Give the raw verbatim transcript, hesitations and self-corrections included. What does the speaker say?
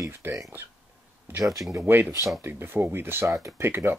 Things, judging the weight of something before we decide to pick it up.